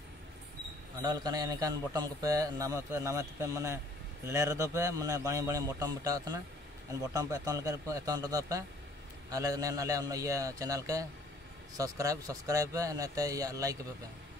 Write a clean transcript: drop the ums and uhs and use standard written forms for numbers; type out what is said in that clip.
Ando lekana enkan bottom ko pe name tepe mane lele redo pe, mane bani bani bottom beta tana. En bottom pe eton leka eton redo pe, ale nen ale iya channel ke subscribe pe, enete iya like pe.